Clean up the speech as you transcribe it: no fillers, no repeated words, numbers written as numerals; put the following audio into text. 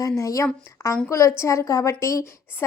నయ్యం అంకుల్ వచ్చారు కాబట్టి.